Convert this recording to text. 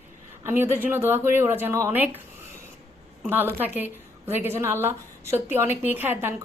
আমি ওদের জন্য দোয়া করি, ওরা যেন অনেক ভালো থাকে, ওদেরকে যেন আল্লাহ সত্যি অনেক নেক হায়াত দান।